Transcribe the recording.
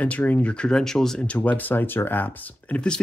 Entering your credentials into websites or apps. And if this